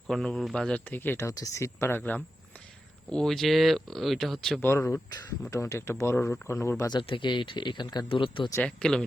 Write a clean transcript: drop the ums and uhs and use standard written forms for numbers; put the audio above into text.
কর্ণপুর বাজার থেকে এটা হচ্ছে সিটপাড়া গ্রাম। ওই যে ওইটা হচ্ছে বড় রুট, মোটামুটি একটা বড় রুট। কর্ণপুর বাজার থেকে এখানকার দূরত্ব হচ্ছে 1 কিলোমিটার।